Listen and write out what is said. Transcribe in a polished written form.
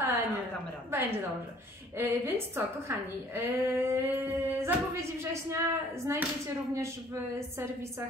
Nie, Damy radę. Będzie dobrze. Więc co, kochani, zapowiedzi września znajdziecie również w serwisach.